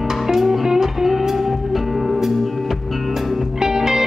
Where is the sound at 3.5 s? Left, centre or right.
Centre.